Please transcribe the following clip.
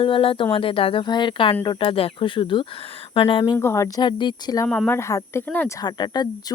সকালবেলা তোমাদের দাদা ভাইয়ের কাণ্ডটা দেখো শুধু। মানে আমি ঘর ঝাড় দিচ্ছিলাম, আমার হাত থেকে না ঝাঁটাটা।